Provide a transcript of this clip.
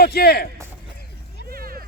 Руки!